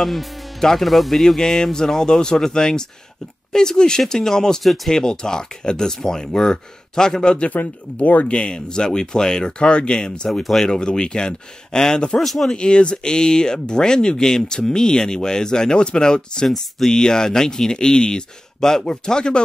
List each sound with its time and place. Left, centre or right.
0.0 s music: centre
0.7 s speech: centre
7.4 s speech: left
8.3 s speech: left
10.4 s speech: centre
10.7 s speech: left
12.2 s speech: centre
12.5 s speech: left